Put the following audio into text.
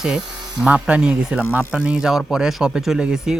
মাপটা নিয়ে গেছিলাম। মাপটা নিয়ে যাওয়ার পরে শপে চলে গেছি।